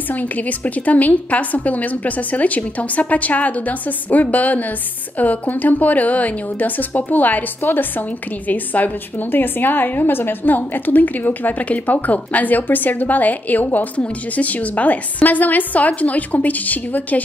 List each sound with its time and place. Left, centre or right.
0.1 s a woman's voice: left